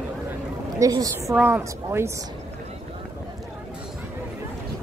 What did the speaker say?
This is France, boys.